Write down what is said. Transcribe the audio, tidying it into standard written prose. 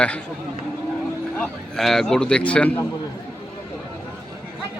গরু দেখছেন।